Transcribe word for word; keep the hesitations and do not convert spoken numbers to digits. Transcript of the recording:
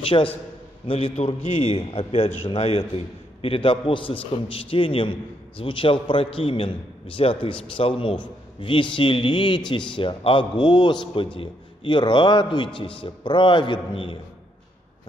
Сейчас на литургии, опять же на этой, перед апостольским чтением звучал прокимен, взятый из псалмов: «Веселитеся о Господе и радуйтеся, праведние».